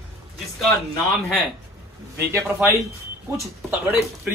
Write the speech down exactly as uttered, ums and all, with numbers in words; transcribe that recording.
जिसका नाम है वीके प्रोफाइल। कुछ तगड़े।